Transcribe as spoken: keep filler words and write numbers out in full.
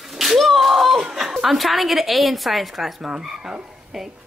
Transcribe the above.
Whoa! I'm trying to get an A in science class, Mom. Okay.